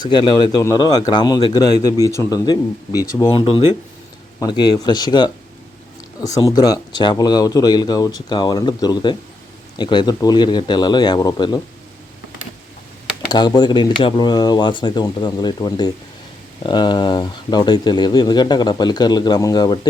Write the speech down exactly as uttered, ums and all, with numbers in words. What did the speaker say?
మత్స్యకారులు ఎవరైతే ఉన్నారో ఆ గ్రామం దగ్గర అయితే బీచ్ ఉంటుంది. బీచ్ బాగుంటుంది. మనకి ఫ్రెష్గా సముద్ర చేపలు కావచ్చు, రొయ్యలు కావచ్చు, కావాలంటే దొరుకుతాయి. ఇక్కడైతే టోల్ గేట్ కట్టి వెళ్ళాలి యాభై రూపాయలు. కాకపోతే ఇక్కడ ఎండు చేపల వాసన అయితే ఉంటుంది, అందులో ఎటువంటి డౌట్ అయితే లేదు. ఎందుకంటే అక్కడ పల్లికర్ల గ్రామం కాబట్టి.